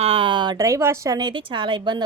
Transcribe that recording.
Dry wash అనేది చాలా ఇబ్బంది.